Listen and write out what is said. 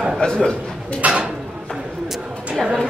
Azul.